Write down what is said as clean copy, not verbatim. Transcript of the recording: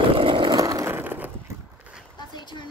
That's how you turn.